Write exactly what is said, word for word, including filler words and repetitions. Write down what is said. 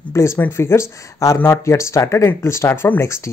Placement figures are not yet started and it will start from next year.